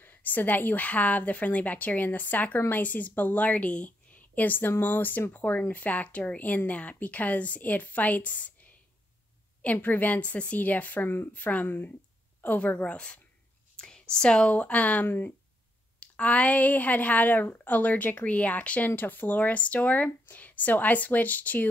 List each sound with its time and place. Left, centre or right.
0.0 s speech: left
9.6 s speech: left
15.0 s speech: left
16.0 s speech: left